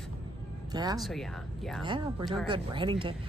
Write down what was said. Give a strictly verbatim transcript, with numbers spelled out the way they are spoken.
Yeah. So yeah, yeah. Yeah, we're doing good. We're heading to